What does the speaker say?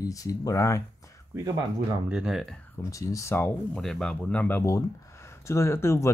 i9 Prime. Quý các bạn vui lòng liên hệ 096 103 4534. Chúng tôi sẽ tư vấn.